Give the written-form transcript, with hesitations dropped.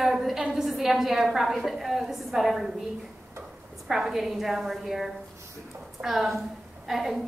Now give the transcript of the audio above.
And this is the MJO propagating. This is about every week. It's propagating downward here. And